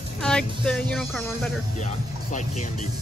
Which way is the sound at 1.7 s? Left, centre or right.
Left.